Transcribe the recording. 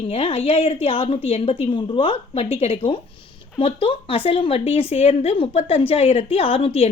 5683 ரூபா வட்டி கிடைக்கும். மொத்தம் அசலும் வட்டியும் சேர்ந்து 35,600.